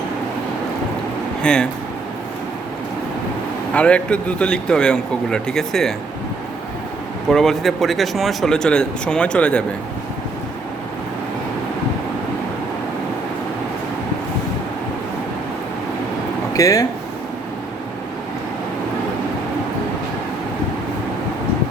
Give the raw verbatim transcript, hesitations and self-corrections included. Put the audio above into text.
হ্যাঁ, আরও একটু দ্রুত লিখতে হবে অঙ্কগুলো, ঠিক আছে? পরবর্তীতে পরীক্ষার সময় চলে চলে সময় চলে যাবে। ওকে।